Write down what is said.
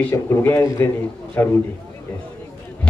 Mkurugenzi, then tarudi. Yes.